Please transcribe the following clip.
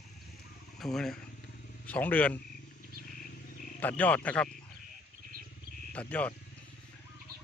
ดูเนี่ย2 เดือน ตัดยอดนะครับ ตัดยอด